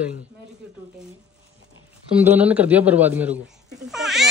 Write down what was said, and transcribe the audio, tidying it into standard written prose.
मेरे क्यों टूटेंगे? तुम दोनों ने कर दिया बर्बाद मेरे को।